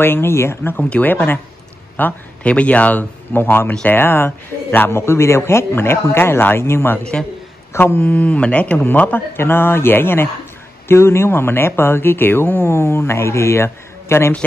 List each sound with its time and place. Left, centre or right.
0.0 s speech: left
0.7 s speech: left